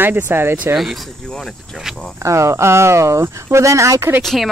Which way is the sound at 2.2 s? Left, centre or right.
Right.